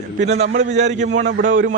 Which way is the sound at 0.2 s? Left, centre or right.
Right.